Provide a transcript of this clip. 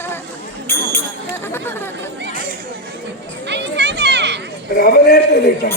ரொம்ப நேரத்தில்.